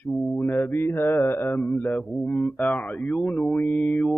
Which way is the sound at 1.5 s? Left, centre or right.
Centre.